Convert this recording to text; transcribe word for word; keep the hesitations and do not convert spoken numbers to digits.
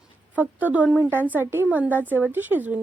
फक्त दोन मिनिटांसाठी मंद आचेवरती शिजवून.